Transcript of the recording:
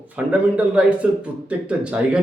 Fundamental রাইটসের প্রত্যেকটা জায়গা।